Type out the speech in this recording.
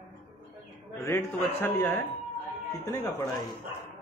Rate तो अच्छा लिया है। कितने का पड़ा है ये?